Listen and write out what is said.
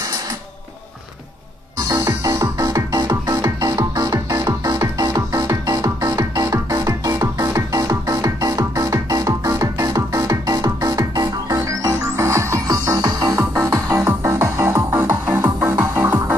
(no speech)